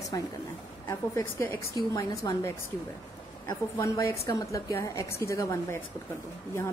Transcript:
Find करना है। F of x क्या x cube minus 1 by x cube है। F of 1 by x का मतलब क्या है, एक्स की जगह 1 by x put कर दो। यहाँ।